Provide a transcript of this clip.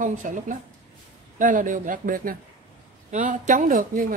Không sợ lúc lắc. Đây là điều đặc biệt nè. Nó chống được nhưng mà.